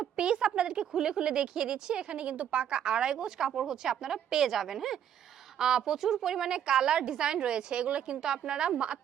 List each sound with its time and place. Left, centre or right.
0.2 s a woman's voice: right